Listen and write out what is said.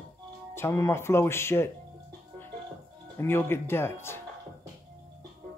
Tell me my flow is shit, and you'll get decked.